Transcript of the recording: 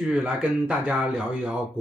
续来跟大家聊一聊。